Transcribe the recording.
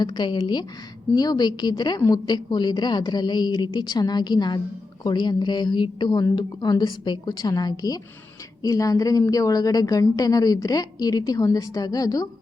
ಕೈಯಲ್ಲಿ. ನೀವು ಬೇಕಿದ್ದರೆ ಮುದ್ದೆ ಕೋಲಿದ್ರೆ ಅದರಲ್ಲೇ ಈ ರೀತಿ ಚೆನ್ನಾಗಿ ನಾದ್ಕೊಳ್ಳಿ. ಅಂದರೆ ಹಿಟ್ಟು ಹೊಂದಿಸ್ಬೇಕು ಚೆನ್ನಾಗಿ. ಇಲ್ಲಾಂದರೆ ನಿಮಗೆ ಒಳಗಡೆ ಗಂಟೇನಾದ್ರು ಇದ್ದರೆ ಈ ರೀತಿ ಹೊಂದಿಸಿದಾಗ ಅದು.